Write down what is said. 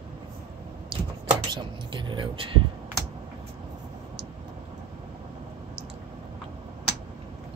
Grab something to get it out.